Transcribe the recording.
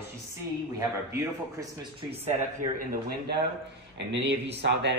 As you see, we have our beautiful Christmas tree set up here in the window, and many of you saw that.